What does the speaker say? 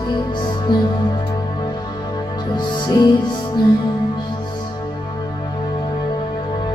Siehst nicht, du siehst nichts.